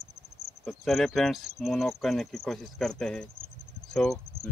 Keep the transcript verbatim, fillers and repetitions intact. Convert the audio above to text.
तो चलिए friends, moon walk करने की कोशिश करते हैं। सो।